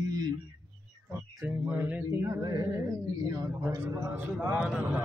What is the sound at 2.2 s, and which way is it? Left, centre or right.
Mantra, right.